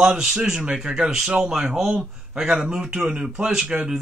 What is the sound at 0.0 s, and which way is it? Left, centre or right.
A man's voice, centre.